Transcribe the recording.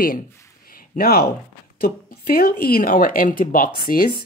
Now, to fill in our empty boxes,